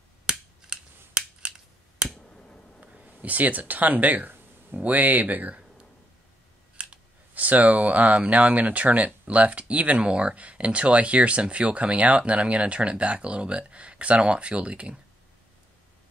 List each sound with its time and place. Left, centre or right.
0.3 s scissors: centre
2.1 s finger snapping: centre
2.8 s speech: right